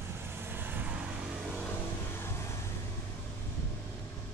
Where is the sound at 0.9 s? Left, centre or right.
Centre.